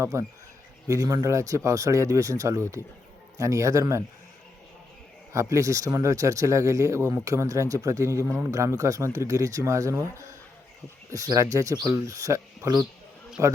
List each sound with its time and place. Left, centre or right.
0.0 s speech: right
0.9 s speech: right
5.3 s speech: right
11.1 s speech: right